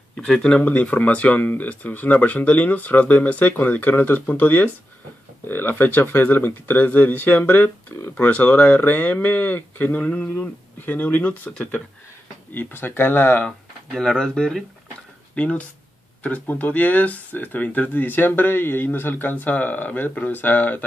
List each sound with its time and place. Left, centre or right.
0.1 s speech: centre
0.6 s speech: left
12.5 s speech: left
13.9 s speech: centre; by 20.8 s left